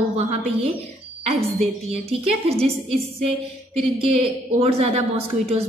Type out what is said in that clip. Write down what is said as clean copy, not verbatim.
वहाँ पे ये एग्स देती हैं, ठीक है। फिर जिस इससे फिर इनके और ज़्यादा मॉस्किटोज।